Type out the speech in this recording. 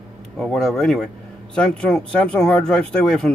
Or whatever. Anyway, Samsung hard drive, stay away from